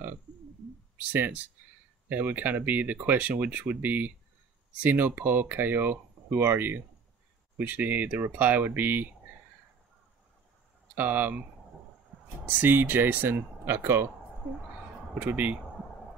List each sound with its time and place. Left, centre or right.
0.9 s speech: right
7.5 s speech: right
11.0 s speech: right
12.4 s speech: right
13.7 s speech: right
15.1 s speech: right